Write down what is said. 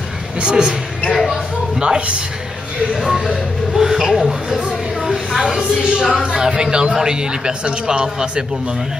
This is nice. Oh. Fait que dans le fond, les personnes, je parle en français pour le moment.